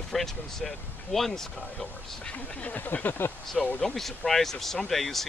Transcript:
The Frenchman said, one Skyhorse. So don't be surprised if someday you see